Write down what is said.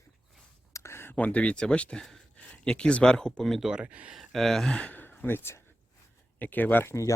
Вон, дивіться, бачите, які зверху помідори. Дивіться, який верхній.